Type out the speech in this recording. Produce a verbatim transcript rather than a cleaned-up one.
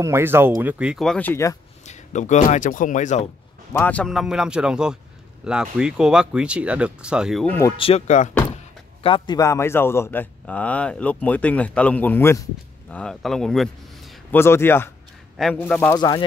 Máy dầu nhé quý cô bác các chị nhé. Động cơ hai chấm không máy dầu, ba trăm năm mươi lăm triệu đồng thôi là quý cô bác quý chị đã được sở hữu một chiếc uh, Captiva máy dầu rồi. Đây, đấy, lốp mới tinh này, ta lông còn nguyên. Đấy, ta lông còn nguyên. Vừa rồi thì à, em cũng đã báo giá nhanh.